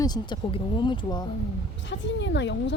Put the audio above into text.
진짜 보기 너무 좋아. 사진이나 영상.